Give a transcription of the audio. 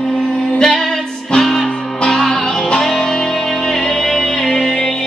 That's not my way.